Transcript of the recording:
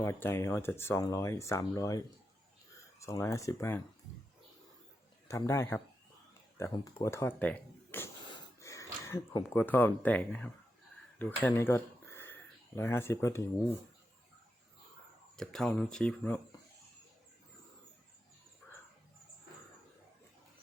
พอใจว่าจะ200 300 250บ้าง ทำได้ครับ แต่ผมกลัวท่อแตก ผมกลัวท่อมันแตกนะครับ ดูแค่นี้ก็150ก็ดีวู เก็บเท่านิ้วชี้ผมแล้ว